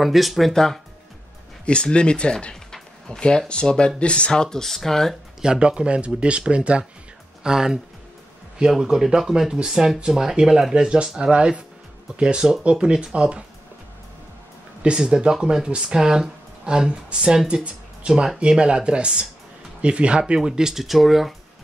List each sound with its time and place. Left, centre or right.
0.0 s speech: centre
0.5 s speech: centre
1.7 s speech: left
5.4 s speech: centre
14.8 s speech: centre